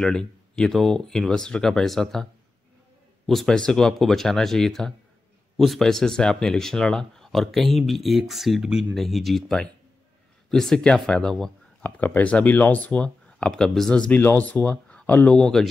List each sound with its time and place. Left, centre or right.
0.0 s speech: centre
3.3 s speech: centre
11.8 s speech: left
15.3 s speech: centre